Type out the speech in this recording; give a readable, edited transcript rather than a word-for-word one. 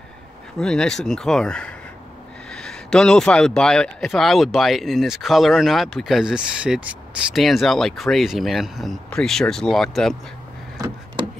Really nice looking car. Don't know if I would buy it in this color or not, because it stands out like crazy, man. I'm pretty sure it's locked up.